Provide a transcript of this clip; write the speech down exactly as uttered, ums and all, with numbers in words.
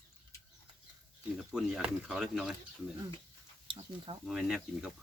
กินกับปุ้นอยากกินเขาวเลยพี่น้องเอ้ย เอากินเขา มันเป็นแนวกินกับ